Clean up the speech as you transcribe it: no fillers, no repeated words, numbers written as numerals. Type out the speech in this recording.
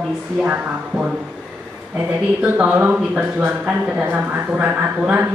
Kondisi apapun. Ya, jadi itu tolong diperjuangkan ke dalam aturan-aturan.